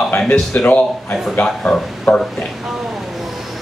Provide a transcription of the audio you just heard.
I missed it all. I forgot her birthday. Oh.